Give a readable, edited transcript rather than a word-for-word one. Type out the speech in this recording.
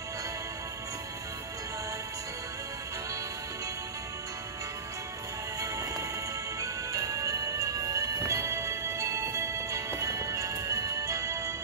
(no speech)